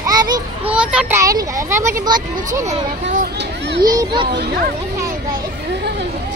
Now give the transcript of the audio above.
अभी वो तो ट्राई नहीं कर रहा था, मुझे बहुत मुश्किल लग रहा था वो। ये बहुत।